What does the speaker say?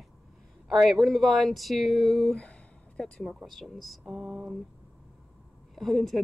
All right, we're gonna move on to, I've got two more questions. Unintended.